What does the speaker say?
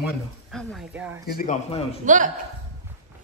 Window. Oh my gosh. You think I'm playing with you? Look.